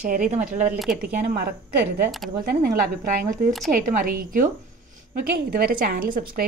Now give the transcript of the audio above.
Share ചെയ്ത് മറ്റുള്ളവരിലേക്ക് എത്തിക്കാനും മറക്കരുത്. അതുപോലെ തന്നെ നിങ്ങളുടെ അഭിപ്രായങ്ങൾ തീർച്ചയായിട്ടും അറിയിക്കൂ. ഓക്കെ, ഇതുവരെ ചാനൽ സബ്സ്ക്രൈബ്